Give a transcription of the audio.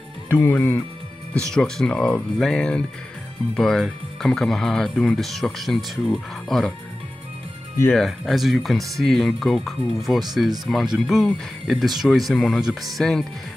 Doing destruction of land, but Kamehameha doing destruction to other. Yeah, as you can see in Goku versus Majin Buu, it destroys him 100%.